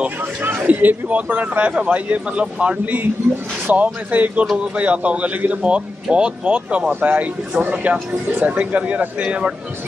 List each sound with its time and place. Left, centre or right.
0.4 s speech: right